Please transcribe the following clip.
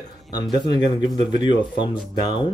I'm definitely gonna give the video a thumbs down.